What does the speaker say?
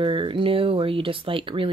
You're new or you just like really